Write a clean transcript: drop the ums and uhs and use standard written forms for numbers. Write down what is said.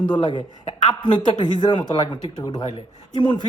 সুন্দর লাগে। আপনি তো একটা হিজড়ার মতো লাগবেন টিকটকে ঢুকাইলে। ইমন।